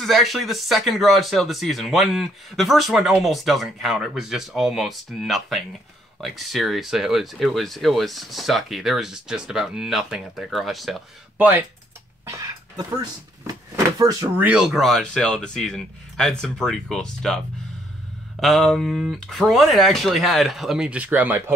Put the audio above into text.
Is actually the second garage sale of the season. The first one almost doesn't count. It was just almost nothing. Like, seriously, it was sucky. There was just about nothing at that garage sale. But the first real garage sale of the season had some pretty cool stuff. For one, it actually had, let me just grab my